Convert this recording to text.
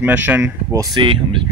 Mission. We'll see. Let me